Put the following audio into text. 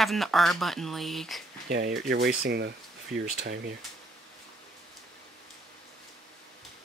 Having the R button league. Yeah, you're wasting the viewers' time here.